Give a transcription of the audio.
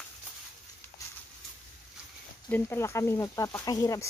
Doon pala kami magpapakahirap.